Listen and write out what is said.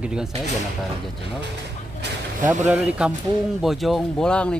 Dengan saya Janaka Raja Channel. Saya berada di Kampung Bojong Bolang nih.